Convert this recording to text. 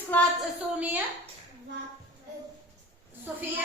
Склад, Соломія? Софія?